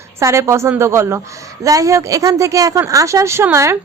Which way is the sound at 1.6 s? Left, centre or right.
Right.